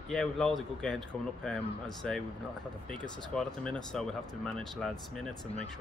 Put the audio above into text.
Yeah, we've loads of good games coming up. As I say, we've not got the biggest squad at the minute, so we'll have to manage the lads' minutes and make sure.